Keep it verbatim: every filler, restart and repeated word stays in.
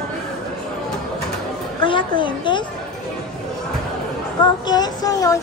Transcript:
ごひゃくえんです。合計せんよん。